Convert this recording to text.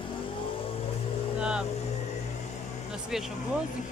На свежем воздухе.